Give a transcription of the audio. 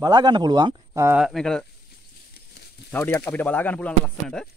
බලා ගන්න පුළුවන්. මේකට තව ටිකක් අපිට බලා ගන්න පුළුවන් ලස්සනට.